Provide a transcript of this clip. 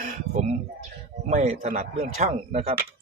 ผม ไม่ถนัดเรื่องช่างนะครับ